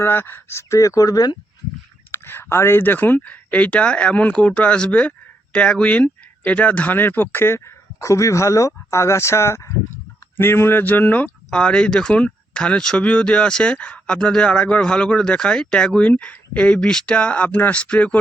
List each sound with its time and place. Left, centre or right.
0.0 s speech: left
0.7 s speech: left
2.1 s speech: left
10.3 s speech: left; by 18.2 s centre